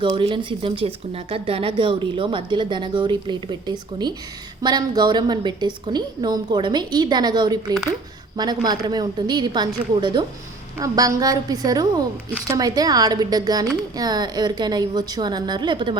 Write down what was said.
గౌరీలను సిద్ధం చేసుకున్నాక ధనగౌరిలో మధ్యలో ధనగౌరి ప్లేట్ పెట్టేసుకొని మనం గౌరమ్మని పెట్టేసుకొని నోముకోవడమే. ఈ ధనగౌరి ప్లేటు మనకు మాత్రమే ఉంటుంది, ఇది పంచకూడదు. బంగారు పిసరు ఇష్టమైతే ఆడబిడ్డకు కానీ ఎవరికైనా ఇవ్వచ్చు అని అన్నారు, లేకపోతే.